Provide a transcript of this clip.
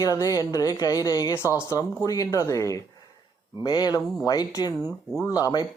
என்று கைரேகை சாஸ்திரம் கூறுகின்றது. மேலும் வயிற்றின் உள் அமைப்பு.